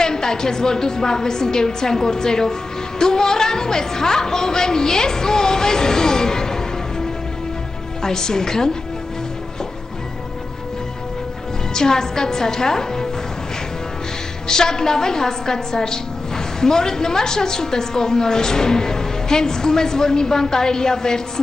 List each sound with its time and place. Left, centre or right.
0.0 s a woman's voice: left
8.0 s a woman's voice: centre
11.7 s a woman's voice: left
14.5 s a woman's voice: left